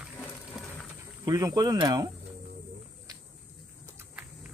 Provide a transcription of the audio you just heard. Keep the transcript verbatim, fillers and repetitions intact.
불이 좀 꺼졌네요.